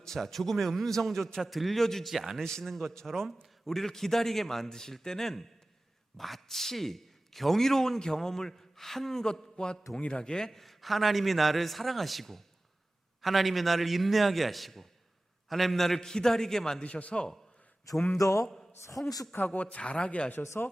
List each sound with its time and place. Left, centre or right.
0.0 s a man's voice: centre
2.0 s a man's voice: centre
2.4 s a man's voice: centre
9.2 s a sound: left
10.5 s a man's voice: centre
16.0 s a man's voice: left
16.8 s a man's voice: left
19.0 s a man's voice: centre
19.5 s a man's voice: left
20.6 s speech: left